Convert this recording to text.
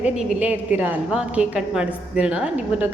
ನೀವು ಇಲ್ಲೇ ಇರ್ತೀರಾ ಅಲ್ವಾ, ಕೇಕ್ ಕಟ್ ಮಾಡಿಸ್ತೀರ, ನಿಮ್ಮನ್ನು.